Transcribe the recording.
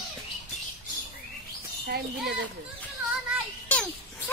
Time দিলে দেখো।